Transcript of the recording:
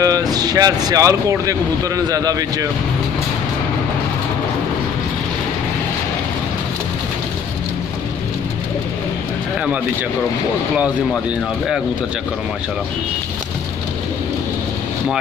شہر سیالکوٹ دے کبوتر نیں زیادہ وچ۔ ایہہ مادی چیک کرو، بہت کلاس دی مادی جناب۔ ایہہ کبوتر چیک کرو ماشاءاللہ۔